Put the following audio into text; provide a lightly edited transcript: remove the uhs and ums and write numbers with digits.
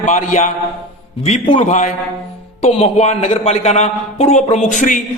બારિયા, વિપુલભાઈ, તો મહુવા નગરપાલિકાના પૂર્વ પ્રમુખ શ્રી.